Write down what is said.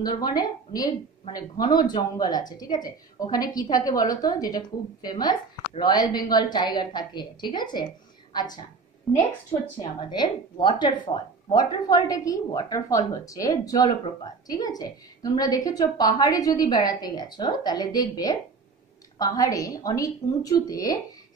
সুন্দরবনে অনেক মানে ঘন জঙ্গল আছে, ঠিক আছে? ওখানে কি থাকে বলতো, যেটা খুব famous, royal Bengal tiger থাকে, ঠিক আছে? আচ্ছা, নেক্সট হচ্ছে আমাদের ওয়াটারফল। ওয়াটারফলটা কি? ওয়াটারফল হচ্ছে জলপ্রপাত, ঠিক আছে? তোমরা দেখেছো পাহাড়ে যদি বেড়াতে গেছো তাহলে দেখবে পাহাড়ে অনেক উঁচুতে।